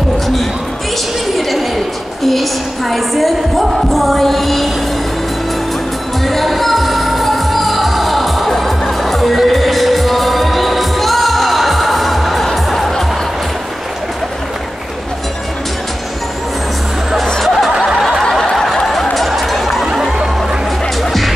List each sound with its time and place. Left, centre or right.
2.2 s music: centre
6.2 s music: centre
17.4 s music: centre
18.3 s snicker: centre
19.1 s a sound: centre
21.0 s music: centre